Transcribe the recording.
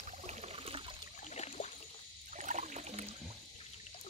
(no speech)